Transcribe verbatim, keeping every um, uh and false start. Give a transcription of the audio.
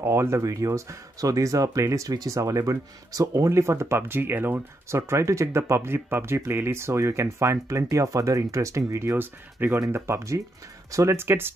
All the videos. So these are playlist which is available so only for the P U B G alone. So try to check the P U B G P U B G playlist so you can find plenty of other interesting videos regarding the P U B G. So let's get